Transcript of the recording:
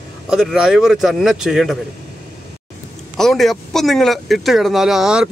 അത് ഡ്രൈവർ തന്നെ ചെയ്യേണ്ടി വരും. അതുകൊണ്ട് എപ്പം നിങ്ങൾ ഇട്ട് കിടന്നാലും.